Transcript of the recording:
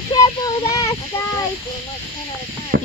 Triple dash, guys.